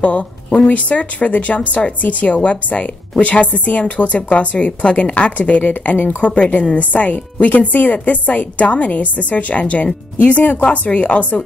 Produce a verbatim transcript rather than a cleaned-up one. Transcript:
When we search for the Jumpstart C T O website, which has the C M Tooltip Glossary plugin activated and incorporated in the site, we can see that this site dominates the search engine. Using a glossary also